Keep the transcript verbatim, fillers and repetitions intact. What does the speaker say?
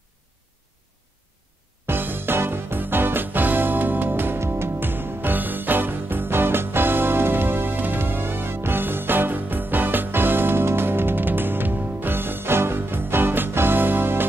(no speech)